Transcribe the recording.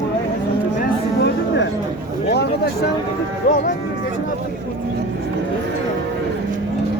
Ben sizi gördüm de o arkadaşlar bu alan geçen hafta.